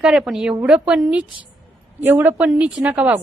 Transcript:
आहे, पण एवढं पण नीच, एवढं पण नीच नका वागू.